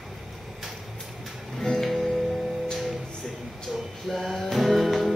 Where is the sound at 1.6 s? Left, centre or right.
Centre.